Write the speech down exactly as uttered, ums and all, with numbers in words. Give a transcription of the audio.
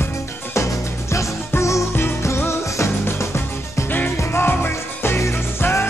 Just to prove you could. Things will always be the same.